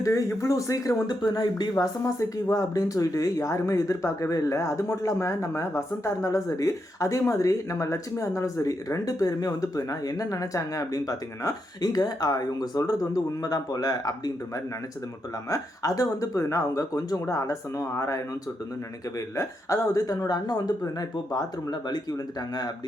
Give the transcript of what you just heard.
இவ்வளோ சீக்கிரம் வந்து பார்த்தீங்கன்னா இப்படி வசமா சிக்கிவா அப்படின்னு சொல்லிட்டு யாருமே எதிர்பார்க்கவே இல்லை. அது மட்டும் இல்லாமல் நம்ம வசந்தா இருந்தாலும் சரி, அதே மாதிரி நம்ம லட்சுமியா இருந்தாலும் சரி, 2 பேருமே வந்து பார்த்தீங்கன்னா என்ன நினைச்சாங்க அப்படின்னு பார்த்தீங்கன்னா, இங்கே இவங்க சொல்றது வந்து உண்மைதான் போல அப்படின்ற மாதிரி நினைச்சது மட்டும் இல்லாமல் அதை வந்து பார்த்தீங்கன்னா அவங்க கொஞ்சம் கூட அலசணும் ஆராயணும்னு சொல்லிட்டு வந்து நினைக்கவே இல்லை. அதாவது தன்னோட அண்ணன் வந்து பார்த்தீங்கன்னா இப்போ பாத்ரூம்ல வழுக்கி விழுந்துட்டாங்க.